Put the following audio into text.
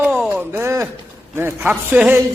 네, 네, 박수해.